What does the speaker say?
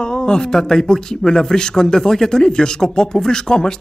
Αυτά τα υποκείμενα βρίσκονται εδώ για τον ίδιο σκοπό που βρισκόμαστε.